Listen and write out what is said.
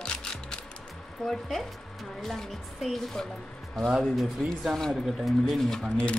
போட்டு நல்லா மிக்ஸ் செய்து கொள்ளணும். அதாவது இது ஃப்ரீஸான இருக்க டைம்லேயே நீங்கள் பண்ணிடுங்க.